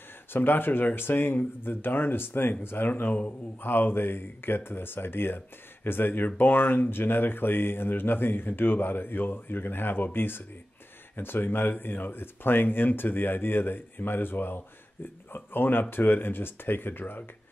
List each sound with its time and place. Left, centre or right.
0.3 s speech: left
2.9 s speech: left